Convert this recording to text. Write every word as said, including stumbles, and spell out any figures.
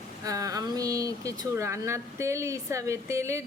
আমি কিছু রান্নার তেল হিসাবে তেলের।